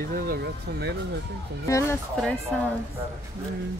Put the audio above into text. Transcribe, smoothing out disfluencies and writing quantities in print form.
These are the red tomatoes, I think. Mira las fresas.